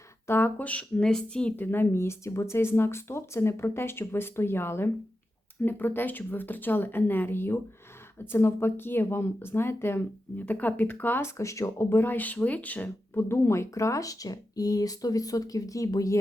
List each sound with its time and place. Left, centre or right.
0.3 s speech: left; by 1.5 s centre
1.5 s a woman's voice: left